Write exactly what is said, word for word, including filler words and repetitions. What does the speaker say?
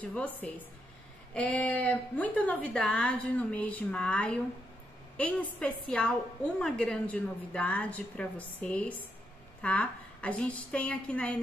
De vocês. É, muita novidade no mês de maio, em especial uma grande novidade para vocês, tá? A gente tem aqui na